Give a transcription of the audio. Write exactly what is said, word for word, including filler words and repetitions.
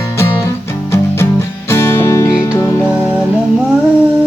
Andito na naman.